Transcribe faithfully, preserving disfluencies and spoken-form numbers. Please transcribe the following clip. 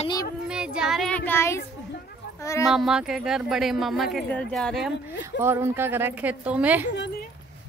में जा रहे हैं गाइस। और मामा के घर, बड़े मामा के घर जा रहे हैं हम, और उनका घर है खेतों में।